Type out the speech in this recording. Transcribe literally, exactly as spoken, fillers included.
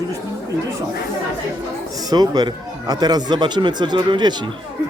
pięćdziesiąt. Super. A teraz zobaczymy, co robią dzieci.